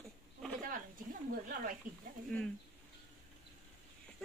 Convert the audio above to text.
Người ta bảo là chính là người là loài khỉ đó. Ừ.